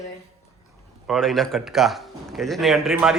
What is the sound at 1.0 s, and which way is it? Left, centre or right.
A man's voice, centre.